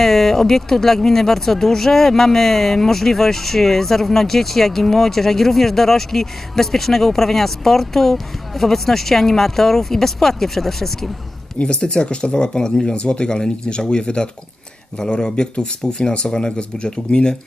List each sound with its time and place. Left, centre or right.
0.0 s speech: centre
11.6 s speech: centre